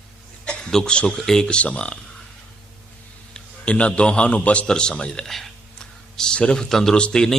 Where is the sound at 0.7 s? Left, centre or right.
Centre.